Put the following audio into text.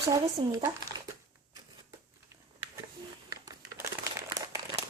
하겠습니다.